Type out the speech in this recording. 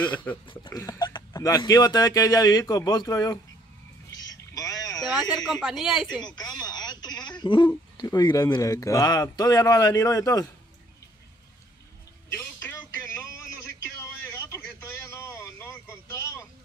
No, aquí voy a tener que venir a vivir con vos, creo yo. Vaya, te va a hacer compañía, dice. Cama, alto, man. Muy grande la cara. Va, todavía no van a venir hoy entonces. Yo creo que no, no sé qué hora va a llegar porque todavía no he encontrado.